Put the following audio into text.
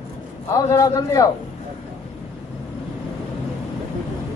आओ सर, आओ, जल्दी आओ।